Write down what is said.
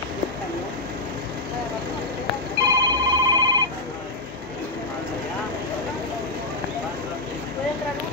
Puede entrar.